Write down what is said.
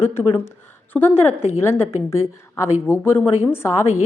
மறுத்துவிடும். சுதந்திரத்தை இழந்த பின்பு அவை ஒவ்வொரு முறையும் சாவையே.